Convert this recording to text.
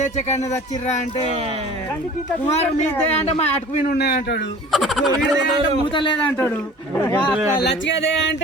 కన్నా తెచ్చిర్రా అంటే కుమారు మీదే అంటే మా అటుకుపోయిన ఉన్నాయి అంటాడు, వీడిదే అంటే మూత లేదంటాడు, లచ్చిగాదే అంటే.